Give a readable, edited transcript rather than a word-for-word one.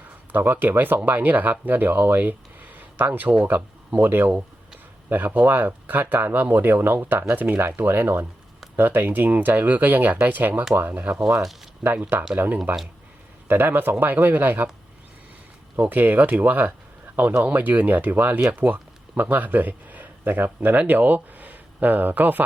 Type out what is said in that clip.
เราก็เก็บไว้ 2 ใบนี่แหละครับก็เดี๋ยวเอาไว้ ตั้งโชว์กับโมเดล นะครับ เพราะว่าคาดการณ์ว่าโมเดลน้องอุตะน่าจะมีหลายตัวแน่นอนเนอะแต่จริงๆใจลึกก็ยังอยากได้แชงมากกว่านะครับ เพราะว่าได้อุตะไปแล้ว1ใบ แต่ได้มา2ใบก็ไม่เป็นไรครับ โอเคก็ถือว่าเอาน้องมายืนเนี่ย ถือว่าเรียกพวกมาก ๆเลย นะครับ ดังนั้นเดี๋ยว ก็ฝาก